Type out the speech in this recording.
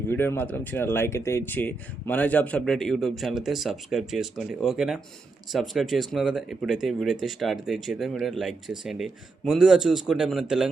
Video మాత్రం చిన్న like అయితే ఇచ్చి మన jobs update YouTube channel అయితే సబ్స్క్రైబ్ చేసుకోండి. ఓకేనా? సబ్స్క్రైబ్ చేసుకున్నారు కదా, ఇప్పుడైతే వీడియో అయితే స్టార్ట్ అయితే చేద్దాం. వీడియో లైక్ చేసేయండి. ముందుగా చూసుకుంటే మన తెలంగాణ.